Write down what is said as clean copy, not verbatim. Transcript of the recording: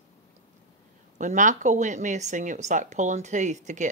When Michael went missing, it was like pulling teeth to get